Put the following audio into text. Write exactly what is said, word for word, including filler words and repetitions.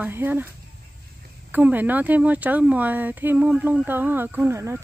Hết không phải nó thêm mua chớ mà thêm mua lông to không phải nó.